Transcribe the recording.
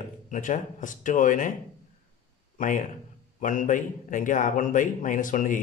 എന്ന് വെച്ചാൽ first റോയിനെ one by അല്ലെങ്കിൽ R1 by -1 ചെയ്യുക.